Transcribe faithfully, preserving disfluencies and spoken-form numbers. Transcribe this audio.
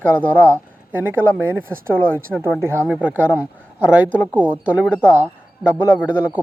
ద్వారా ఎన్నికల మేనిఫెస్టోలో ఇచ్చినటువంటి హామీ ప్రకారం రైతులకు తొలి విడత డబ్బుల విడుదలకు.